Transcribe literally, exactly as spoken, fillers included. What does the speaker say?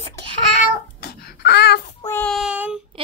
Count Hoffman.